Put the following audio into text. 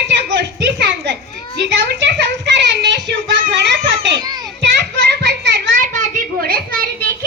गोष्टी सांगत. जिजाऊंच्या संस्काराने शिवबा घडत होते. त्याचबरोबर तलवारबाजी, घोडेस्वारी देखील.